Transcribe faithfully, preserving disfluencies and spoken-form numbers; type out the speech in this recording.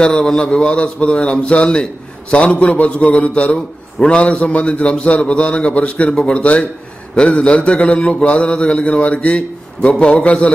వలన వివాదాస్పదమైన అంశాల్ని సానుకూలపరచుకోగలుగుతారు. రుణాలకు సంబంధించిన అంశాలు ప్రధానంగా పరిష్కరింపబడతాయి. లలిత లలిత కళల్లో ప్రాధాన్యత కలిగిన వారికి గొప్ప అవకాశాలు.